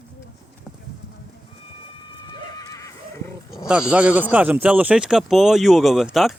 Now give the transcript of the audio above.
Так, зараз розкажемо. Це лошичка по Юрові, так?